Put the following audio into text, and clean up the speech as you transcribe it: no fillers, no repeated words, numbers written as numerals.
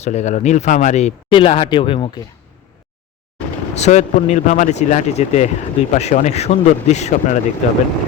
চলে গেল নীলফামারী চিলাহাটি অভিমুখে। সৈয়দপুর নীলফামারী চিলাহাটি যেতে দুই পাশে অনেক সুন্দর দৃশ্য আপনারা দেখতে পাবেন।